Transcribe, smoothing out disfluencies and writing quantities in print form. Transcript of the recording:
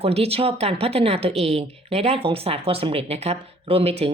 คนที่ชอบการพัฒนาตัวเองในด้านของศาสตร์ความสำเร็จนะครับ รวมไปถึง